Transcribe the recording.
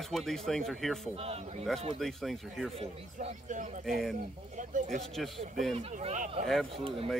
That's what these things are here for. That's what these things are here for. And it's just been absolutely amazing.